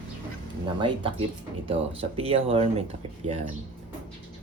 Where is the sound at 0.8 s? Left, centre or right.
Centre.